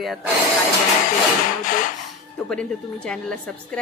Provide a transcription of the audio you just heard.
आता काय बनवते, बनवते. तोपर्यंत तुम्ही चॅनलला सबस्क्राईब.